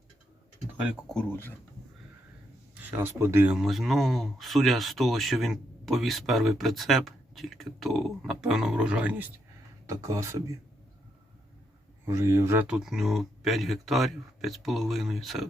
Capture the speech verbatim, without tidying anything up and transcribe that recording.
Далі кукурудза. Зараз подивимось. Ну, судя з того, що він повіз перший прицеп, тільки то, напевно, врожайність така собі. Вже, вже тут у нього п'ять гектарів, п'ять з половиною, це.